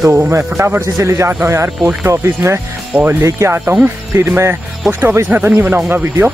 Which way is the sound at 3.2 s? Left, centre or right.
Right.